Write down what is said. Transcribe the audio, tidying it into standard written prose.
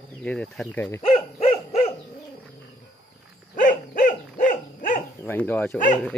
Đây là thân cây đây. Vành đò chỗ.